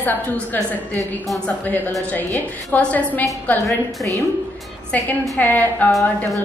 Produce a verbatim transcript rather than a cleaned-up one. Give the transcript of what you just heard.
आप चूज कर सकते हो कि कौन सा आपको हेयर कलर चाहिए। फर्स्ट है इसमें colour and cream, second है डेवलप।